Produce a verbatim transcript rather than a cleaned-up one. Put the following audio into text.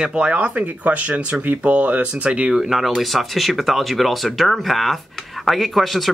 I often get questions from people, uh, since I do not only soft tissue pathology but also dermpath, I get questions from